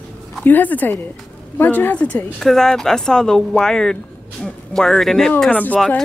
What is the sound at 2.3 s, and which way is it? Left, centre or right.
Speech, centre.